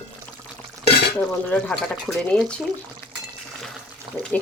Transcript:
তো বন্ধুরা, ঢাকাটা খুলে নিয়েছি।